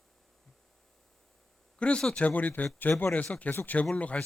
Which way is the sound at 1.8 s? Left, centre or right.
Left.